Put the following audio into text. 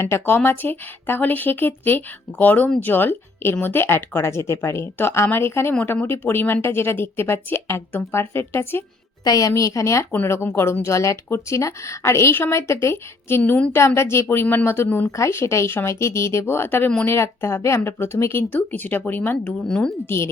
কম আছে, তাহলে সেক্ষেত্রে গরম জল এর মধ্যে অ্যাড করা যেতে পারে। তো আমার এখানে মোটামুটি পরিমাণটা যেটা দেখতে পাচ্ছি একদম পারফেক্ট আছে, তাই আমি এখানে আর কোনো রকম গরম জল অ্যাড করছি না। আর এই সময়টাতে যে নুনটা আমরা যে পরিমাণ মতো নুন খাই সেটা এই সময়তেই দিয়ে দেবো। তবে মনে রাখতে হবে আমরা প্রথমে কিন্তু কিছুটা পরিমাণ নুন দিয়ে।